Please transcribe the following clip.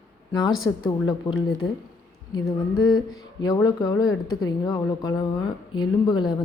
நார் சத்து உள்ள பொருள் இது. இது வந்து எவ்வளோக்கு எவ்வளோ எடுத்துக்கிறீங்களோ அவ்வளோக்கு அவ்வளோ எலும்புகளை.